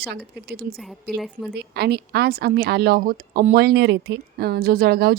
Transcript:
स्वागत करते तुमचं हॅपी लाईफमध्ये. आणि आज आम्ही आलो आहोत अमळनेर येथे, जो जळगाव.